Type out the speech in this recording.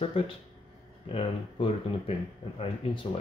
Strip it and put it in the pin and I insulate.